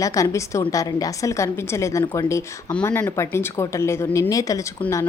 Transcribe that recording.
కనిపిస్తూ ఉంటారండి. అసలు కనిపించలేదనుకోండి, అమ్మ నన్ను పట్టించుకోవటం లేదు, నిన్నే తలుచుకున్నాను.